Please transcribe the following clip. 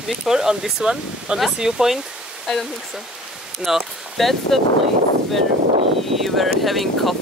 Before on this one, on this viewpoint? I don't think so. No, that's the place where we were having coffee.